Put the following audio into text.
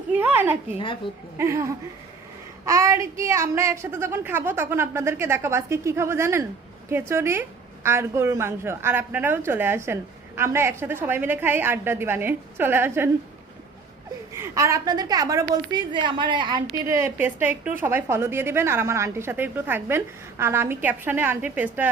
হয় নাকি? হ্যাঁ, আর কি আমরা একসাথে যখন খাবো তখন আপনাদেরকে দেখাবো। আজকে কি খাবো জানেন? খিচুড়ি আর গরুর মাংস। আর আপনারাও চলে আসেন, আমরা একসাথে সবাই মিলে খাই, আড্ডা দিবানে, চলে আসেন। আর আপনাদেরকে আবারও বলছি যে আমার আন্টির পেজটা একটু সবাই ফলো দিয়ে দিবেন, আর আমার আন্টির সাথে একটু থাকবেন। আর আমি ক্যাপশনে আন্টির পেজটা।